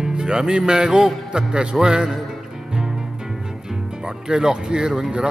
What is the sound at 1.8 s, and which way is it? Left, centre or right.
Music, right.